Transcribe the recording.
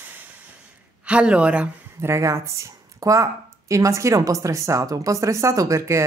Allora, ragazzi, qua il maschile è un po' stressato perché